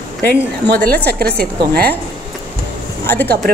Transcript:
முதல்ல சர்க்கரை சேர்த்துக்கோங்க. அதுக்கப்புறம்.